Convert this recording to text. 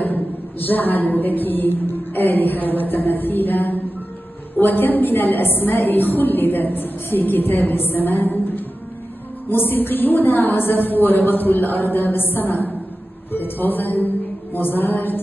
جعلوا لك آلهة وتماثيل، وكم من الأسماء خلدت في كتاب الزمان. موسيقيون عزفوا وربطوا الأرض بالسماء، بيتهوفن، موزارت.